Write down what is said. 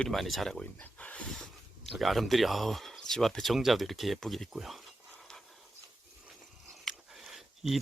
많이 자라고 있네. 여기 아름드리, 아우, 집 앞에 정자도 이렇게 예쁘게 있고요. 이